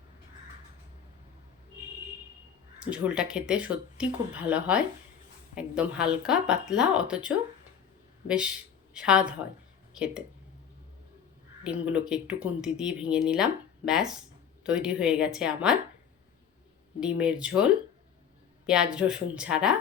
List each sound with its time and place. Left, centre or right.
2.8 s speech: centre
11.6 s speech: centre
17.0 s speech: centre